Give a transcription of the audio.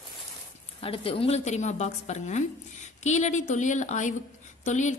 அடுத்து உங்களுக்கு தெரியுமா பாக்ஸ் பாருங்க. கீழடி தொல்லியல்.